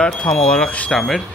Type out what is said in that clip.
Tam olaraq işləmir.